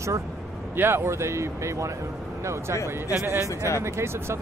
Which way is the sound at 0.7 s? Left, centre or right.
Right.